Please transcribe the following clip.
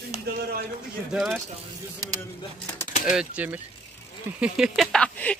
Vidaları ayrıldı, geri Değil mi? Gözümün önünde. Evet Cemil.